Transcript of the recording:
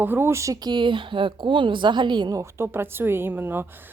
Погрузчики, Кун, взагалі, ну, хто працює іменно.